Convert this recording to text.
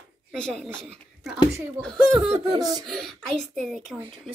Let me show you, let me show you. Right, I'll show you what a bottle flip is. I just did it. Come on, try.